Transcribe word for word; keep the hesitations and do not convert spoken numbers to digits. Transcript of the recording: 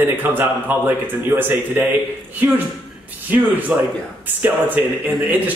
Then it comes out in public. It's in U S A Today. Huge, huge, like, Yeah. skeleton in the industry.